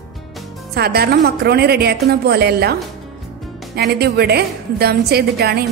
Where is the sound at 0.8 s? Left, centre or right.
Right.